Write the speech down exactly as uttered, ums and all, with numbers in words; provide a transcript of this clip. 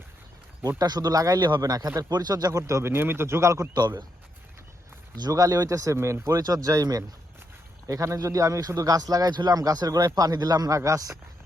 ভুট্টা শুধু লাগাইলে হবে না, ক্ষেতের পরিচর্যা করতে হবে, নিয়মিত জোগাড় করতে হবে। জোগালি হইতেছে মেন, পরিচর্যাই মেন। এখানে যদি আমি শুধু গাছ লাগাইছিলাম, গাছের গোড়ায় পানি দিলাম না, গাছ।